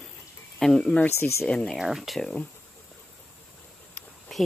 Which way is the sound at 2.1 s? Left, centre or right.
Centre.